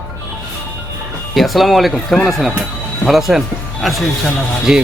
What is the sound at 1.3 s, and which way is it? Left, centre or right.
Speech, centre.